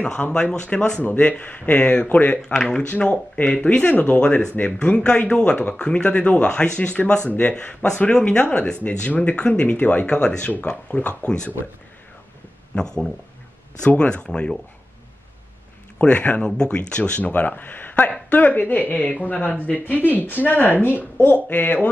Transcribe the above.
の販売もしてますので、これ、うちの、以前の動画でですね、分解動画とか組み立て動画配信してますんで、まあ、それを見ながらですね、自分で組んでみてはいかがでしょうか。これかっこいいんですよ、これ。なんかこの、すごくないですか、この色。これ、僕一押しの柄。はい。というわけで、こんな感じで TD172 を、オン